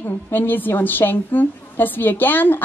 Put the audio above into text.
Wenn wir sie uns schenken, dass wir gern.